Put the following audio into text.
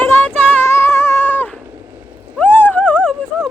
가자! 우후, 무서워.